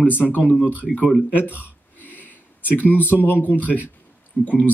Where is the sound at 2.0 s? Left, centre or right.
Left.